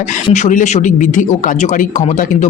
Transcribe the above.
এবং শরীরের সঠিক বৃদ্ধি ও কার্যকারী ক্ষমতা কিন্তু।